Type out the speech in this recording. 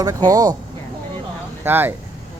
แมคโคร ใช่